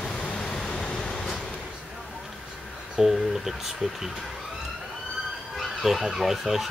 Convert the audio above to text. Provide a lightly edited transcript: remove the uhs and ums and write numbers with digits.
All a bit spooky. They have Wi-Fi.